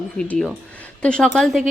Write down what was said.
Video. তো সকাল থেকে।